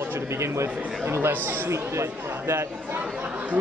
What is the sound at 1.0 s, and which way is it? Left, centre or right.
Speech, right.